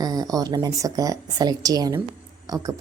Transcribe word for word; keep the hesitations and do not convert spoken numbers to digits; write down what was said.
ഓർണമെൻറ്റ്സൊക്കെ select ചെയ്യാനും ഒക്കെ.